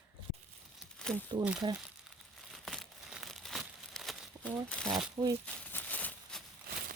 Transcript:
ตูนๆ พะนะ โอ้ย ขาพุย